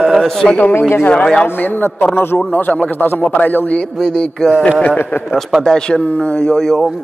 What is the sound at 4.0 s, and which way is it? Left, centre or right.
Speech, centre.